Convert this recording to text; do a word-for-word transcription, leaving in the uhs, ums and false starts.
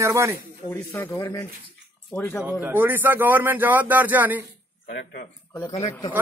મહેરબાની. Odisha government Odisha government Odisha government જવાબદાર છે આની. કલેક્ટર.